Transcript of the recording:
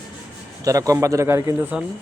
যারা কম বাজেটে গাড়ি কিনতে চান।